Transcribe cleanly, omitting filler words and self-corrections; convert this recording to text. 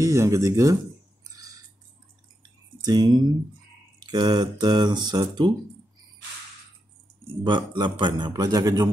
Yang ketiga, tingkatan 1 bab 8. Pelajar akan jumpa.